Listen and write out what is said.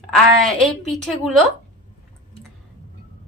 এই পিঠেগুলো।